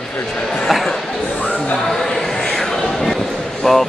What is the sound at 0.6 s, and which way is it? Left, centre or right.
Speech, centre.